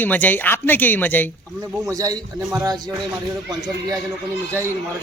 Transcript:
મજા આવી આપને? કેવી મજા આવી? અમને બહુ મજા આવી અને મારા જોડે 500 રૂપિયા છે, લોકોની મજા આવી અને મારા.